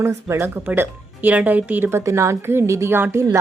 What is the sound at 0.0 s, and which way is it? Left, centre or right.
A woman's voice, right.